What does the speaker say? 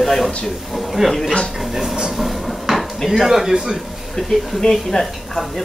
ないわ中。理由でしめっちゃ理由が下水。不明記な半で。